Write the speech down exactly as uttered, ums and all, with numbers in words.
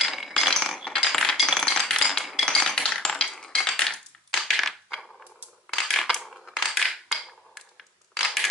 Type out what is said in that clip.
(no speech)